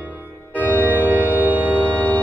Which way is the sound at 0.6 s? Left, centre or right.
Left.